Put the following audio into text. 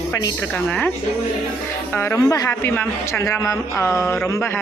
பண்ணிகிட்ருக்காங்க. ரொம்ப happy ma'am, Chandra ma'am, ரொம்ப.